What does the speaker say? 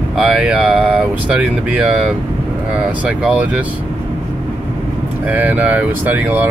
I was studying to be a psychologist, and I was studying a lot.